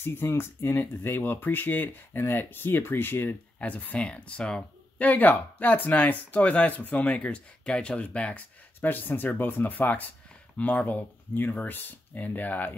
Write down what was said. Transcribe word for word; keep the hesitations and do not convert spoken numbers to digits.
See things in it they will appreciate and that he appreciated as a fan. So there you go. That's nice. It's always nice when filmmakers got each other's backs, especially since they're both in the Fox Marvel universe. And, uh,